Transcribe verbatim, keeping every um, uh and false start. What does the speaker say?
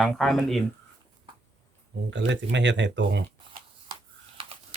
หลังคามันอิน ผมก็เลยสิมาเฮ็ดให้ตรง